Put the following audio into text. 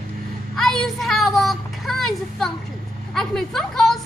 I used to have all kinds of functions. I can make phone calls.